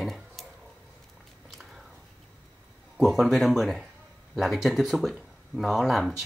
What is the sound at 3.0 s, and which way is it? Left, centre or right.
Speech, centre.